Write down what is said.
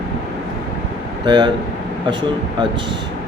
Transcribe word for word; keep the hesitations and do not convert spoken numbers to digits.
তাই আর আসুন আজ।